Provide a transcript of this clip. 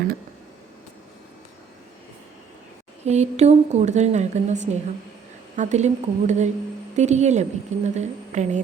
ഏറ്റവും കൂടുതൽ നൽകുന്ന സ്നേഹം അതിലും കൂടുതൽ തിരികെ ലഭിക്കുന്നത് പ്രണയത്തിലാണ്.